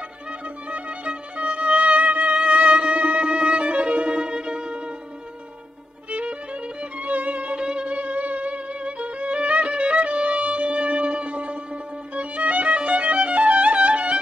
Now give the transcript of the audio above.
(no speech)